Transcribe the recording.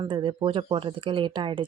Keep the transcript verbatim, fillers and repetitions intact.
இருந்தது. பூஜை போடுறதுக்கே லேட் ஆகிடுச்சு.